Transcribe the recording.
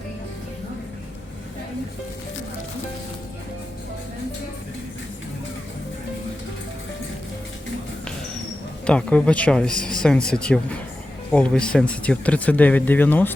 Так, вибачаюсь, Sensitive, Always Sensitive 39,90.